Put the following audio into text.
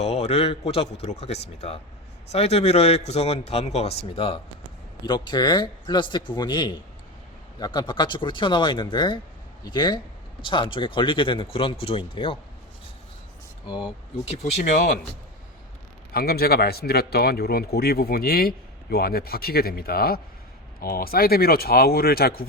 를 꽂아 보도록 하겠습니다. 사이드 미러의 구성은 다음과 같습니다. 이렇게 플라스틱 부분이 약간 바깥쪽으로 튀어나와 있는데 이게 차 안쪽에 걸리게 되는 그런 구조인데요. 여기 보시면 방금 제가 말씀드렸던 이런 고리 부분이 요 안에 박히게 됩니다. 사이드미러 좌우를 잘 구분.